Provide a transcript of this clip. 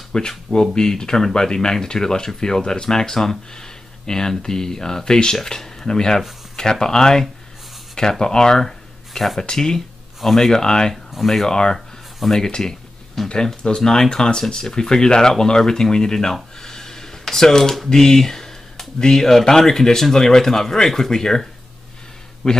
Which will be determined by the magnitude of the electric field at its maximum and the phase shift. And then we have kappa I, kappa R, kappa T, omega I, omega R, omega T. Okay, those 9 constants. If we figure that out, we'll know everything we need to know. So the boundary conditions, let me write them out very quickly here. We